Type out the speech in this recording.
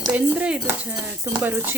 ಬೆಂದರೆ ಇದು ತುಂಬ ರುಚಿ.